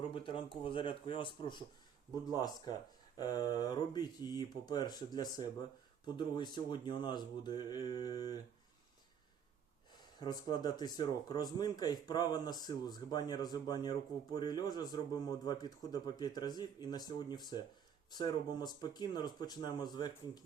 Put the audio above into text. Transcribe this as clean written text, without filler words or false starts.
Робити ранкову зарядку. Я вас прошу, будь ласка, робіть її, по-перше, для себе. По-друге, сьогодні у нас буде розкладатись урок. Розминка і вправа на силу. Згибання, розгибання рук в упорі лёжа. Зробимо два підходи по 5 разів. І на сьогодні все. Все робимо спокійно, розпочинаємо з легких.